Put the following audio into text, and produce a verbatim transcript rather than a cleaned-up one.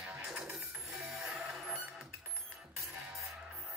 (no speech)